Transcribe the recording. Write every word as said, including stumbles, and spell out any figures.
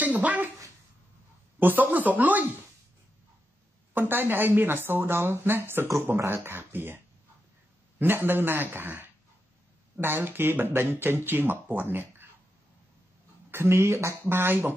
ចេញកម្លាំង ព្រោះស្រុកនោះស្រុកលុយ ប៉ុន្តែអ្នកឯងមានអាសូរដល់ណាសង្គ្រោះបំរើការពារអ្នកនៅនាកា ដែលគេបណ្ដេញចេញជាងមួយពាន់នាក់ គ្នាដាច់បាយ។